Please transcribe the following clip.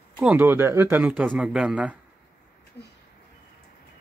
Gondold el, öten utaznak benne.